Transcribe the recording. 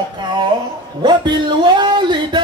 Ọ̀kàn ọ́. وبالوالدين.